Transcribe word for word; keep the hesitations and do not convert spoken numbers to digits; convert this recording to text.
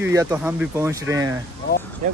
या तो हम भी पहुंच रहे हैं।